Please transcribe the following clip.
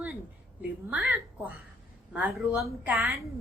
หรือมากกว่ามารวมกัน